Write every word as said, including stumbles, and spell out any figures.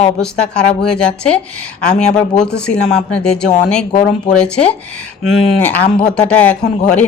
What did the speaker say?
অবস্থা খারাপ হয়ে যাচ্ছে। আমি আবার বলতেছিলাম আপনাদের যে অনেক গরম পড়েছে, আম ভর্তাটা এখন ঘরে।